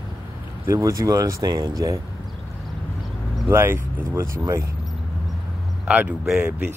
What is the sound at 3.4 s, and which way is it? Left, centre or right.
Speech, right.